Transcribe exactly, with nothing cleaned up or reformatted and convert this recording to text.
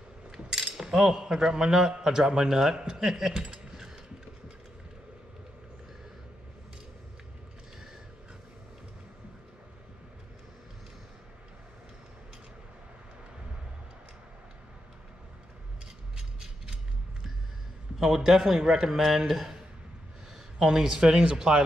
Oh, I dropped my nut. I dropped my nut. I would definitely recommend on these fittings, apply